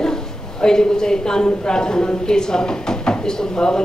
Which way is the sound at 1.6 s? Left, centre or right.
Left.